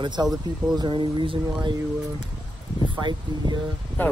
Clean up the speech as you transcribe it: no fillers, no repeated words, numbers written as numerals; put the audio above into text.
Want to tell the people, is there any reason why you fight the?